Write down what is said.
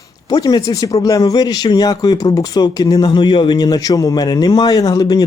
Потім я ці всі проблеми вирішив, ніякої пробуксовки ні на гнойові, ні на чому в мене немає на глибині.